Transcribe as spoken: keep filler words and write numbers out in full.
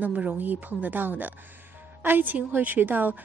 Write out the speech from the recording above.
那么容易碰得到呢？爱情会迟到。